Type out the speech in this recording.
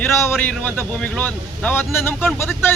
ನೀರಾವರಿ ಇರುವಂಥ ಭೂಮಿಗಳು, ನಾವು ಅದನ್ನ ನಂಬ್ಕೊಂಡು ಬದುಕ್ತಾ.